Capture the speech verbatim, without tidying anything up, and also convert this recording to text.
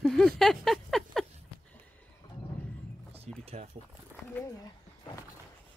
Just you be careful. Yeah, yeah.